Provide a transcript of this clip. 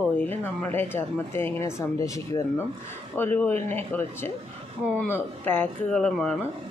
Oil നമ്മുടെ ചർമ്മത്തെ എങ്ങനെ സംരക്ഷിക്കുമെന്നും ഒലിവ് ഓയിലിനെ കുറിച്ച് 3 പാക്കുകളുമാണ്.